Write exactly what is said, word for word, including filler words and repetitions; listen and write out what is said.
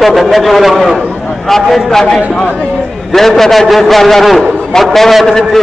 వెనుకంజలో ఉన్నారు. జయప్రకాష్ జైస్వాల్ గారు మొట్టమొదటి నుంచి.